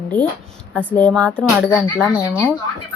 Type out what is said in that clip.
అసలు ఏమాత్రం అడుగంట్లా మేము.